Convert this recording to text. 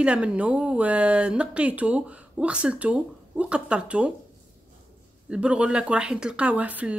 منه نقيته وغسلته وقطرته. البرغل راكم رايحين تلقاوه في.